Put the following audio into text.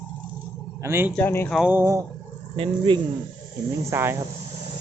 อันนี้เจ้านี้เขา เน้นวิ่งหินวิ่งทรายครับ